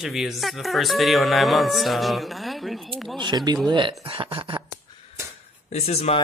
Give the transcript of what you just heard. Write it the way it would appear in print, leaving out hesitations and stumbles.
Interviews. This is the first video in 9 months, so should be lit. This is my